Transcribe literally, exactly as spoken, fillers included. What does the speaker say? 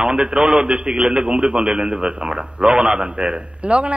நான் வந்து திருவள்ளூர் டிஸ்ட்ரிக்ட்லேருந்து கும்மிடிப்பூண்டிலேருந்து பேசுகிறேன் மேடம். லோகநாதன் பேர். லோகநாதன்.